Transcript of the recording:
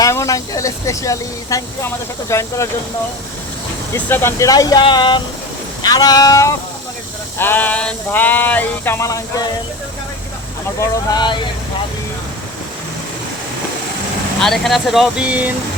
Diamond uncle specially thank you আমাদের সাথে join করার জন্য। Israt aunty, Raiyan, Araf and ভাই কামাল আঙ্কেল, আমার বড় ভাই, ভাবি, আর এখানে আছে রবিন।